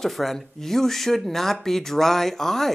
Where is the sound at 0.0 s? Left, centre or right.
Centre.